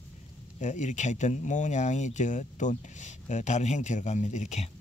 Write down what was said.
이렇게 하여튼 모양이 또 다른 형태로 갑니다. 이렇게.